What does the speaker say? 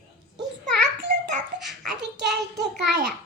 ಈ ಸಾಕ್ಲು ಅದಕ್ಕೆ ಐತೆ ಕಾಯ.